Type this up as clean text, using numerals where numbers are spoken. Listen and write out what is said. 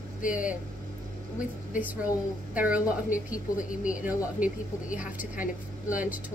With this role, there are a lot of new people that you meet and a lot of new people that you have to kind of learn to talk.